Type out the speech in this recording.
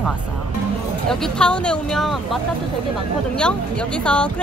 왔어요. 여기 타운에 오면 마타투 되게 많거든요. 여기서.